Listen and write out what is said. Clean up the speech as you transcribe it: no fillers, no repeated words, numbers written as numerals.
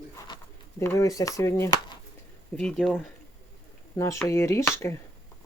Дивилися сьогодні відео нашої Ріжки.